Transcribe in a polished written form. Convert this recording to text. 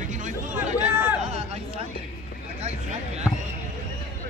Aquí no hay fútbol, acá hay patada, hay sangre. Acá hay sangre.